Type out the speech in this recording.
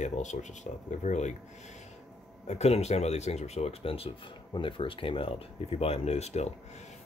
Have all sorts of stuff. They're fairly, I couldn't understand why these things were so expensive when they first came out, if you buy them new still.